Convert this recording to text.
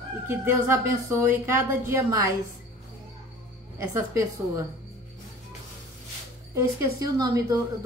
E que Deus abençoe cada dia mais essas pessoas. Eu esqueci o nome do